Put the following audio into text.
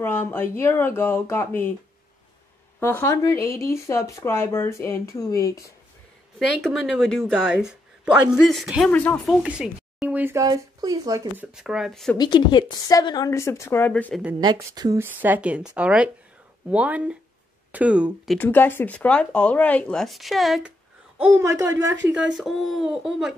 From a year ago got me 180 subscribers in 2 weeks. Thank you, guys. But this camera's not focusing. Anyways, guys, please like and subscribe so we can hit 700 subscribers in the next 2 seconds. Alright? 1, 2. Did you guys subscribe? Alright, let's check. Oh my god, you actually guys, oh my.